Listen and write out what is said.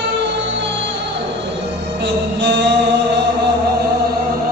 అమ్మా.